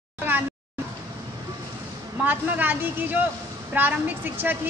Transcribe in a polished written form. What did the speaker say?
महात्मा गांधी की जो प्रारंभिक शिक्षा थी।